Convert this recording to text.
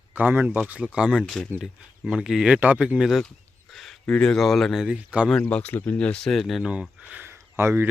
Comment బాక్స్లో comment చేయండి. మనకి ఏ టాపిక్ మీద వీడియో కావాలనేది కామెంట్ బాక్స్లో పిన్ చేస్తే నేను ఆ వీడియో.